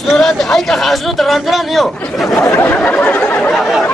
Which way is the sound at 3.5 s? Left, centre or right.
Centre.